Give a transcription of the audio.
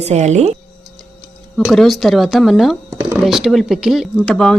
వేసేయాలి. ఒకరోజు తర్వాత మన వెజిటబుల్ పికిల్ ఇంత బాగుంది.